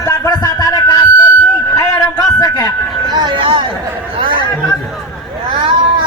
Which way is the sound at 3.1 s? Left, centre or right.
Right.